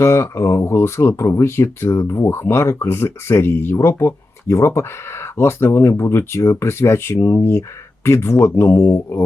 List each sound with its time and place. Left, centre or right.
0.0 s speech: left